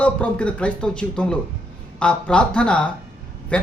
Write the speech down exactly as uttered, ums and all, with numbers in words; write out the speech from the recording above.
ప్రాముఖ్యత క్రైస్తవ జీవితంలో. ఆ ప్రార్థన.